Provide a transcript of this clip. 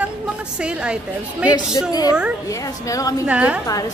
Ang mga sale items, make Here's the sure tip. Yes, meron kaming tip para